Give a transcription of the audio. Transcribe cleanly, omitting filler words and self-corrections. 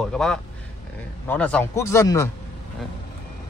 Các bác ạ. Nó là dòng quốc dân rồi. Đấy.